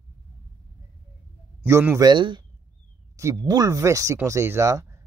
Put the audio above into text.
Yon nouvèl ki boulvèse konsèy sa.